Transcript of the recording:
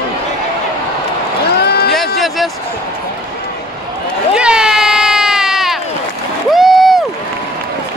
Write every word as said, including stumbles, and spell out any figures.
Yes, yes, yes. Yeah! Woo!